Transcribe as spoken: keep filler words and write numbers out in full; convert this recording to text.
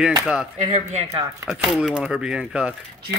Hancock. And Herbie Hancock. I totally want a Herbie Hancock. Do you